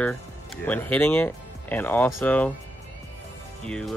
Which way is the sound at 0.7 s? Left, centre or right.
Centre.